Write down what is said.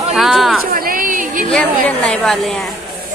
हाँ, ये नए वाले हैं।